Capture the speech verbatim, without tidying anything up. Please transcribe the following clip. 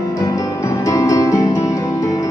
(no speech)